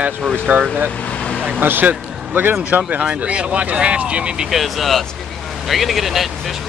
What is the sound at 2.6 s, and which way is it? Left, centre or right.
Speech, right.